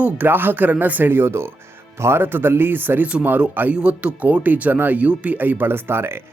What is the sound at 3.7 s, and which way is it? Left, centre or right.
Speech, right.